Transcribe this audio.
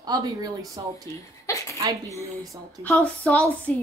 I'll be really salty. I'd be really salty. How salty?